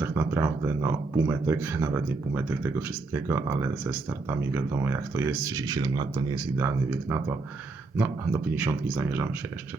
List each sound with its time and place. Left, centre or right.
0.0 s speech: centre
7.9 s speech: centre